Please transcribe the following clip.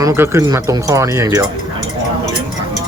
มันก็ขึ้นมาตรงท่อนี้อย่างเดียว แอลกอฮอล์มาเลี้ยงถัง